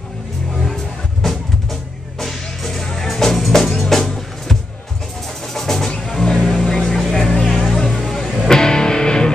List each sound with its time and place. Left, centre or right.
1.2 s music: centre
5.9 s music: left
6.1 s vehicle: centre
7.3 s music: left
8.0 s music: centre